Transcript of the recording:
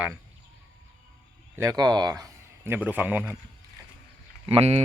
แล้วก็เนี่ยมาดูฝั่งโน้นครับ มัน